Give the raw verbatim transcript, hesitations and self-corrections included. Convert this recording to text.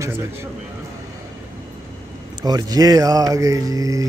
चलो जी, और ये आ गई जी।